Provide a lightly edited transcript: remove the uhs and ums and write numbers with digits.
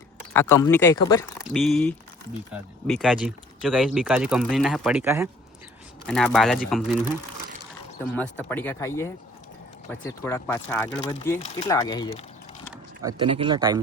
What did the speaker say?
આ કંપની કઈ ખબર? બીકાજી. જો ગાઈસ, બીકાજી કંપનીના હે પડીકા હે અને આ બાલાજી કંપનીનું હે. તો મસ્ત પડીકા ખાઈએ, પછી થોડાક પાછા આગળ વધીએ. કેટલા વાગ્યા છે અત્યારે? કેટલા ટાઈમ?